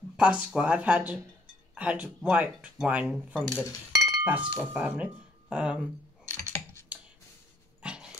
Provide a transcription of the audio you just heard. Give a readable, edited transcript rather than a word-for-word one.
Pasqua. I've had white wine from the Pasqua family.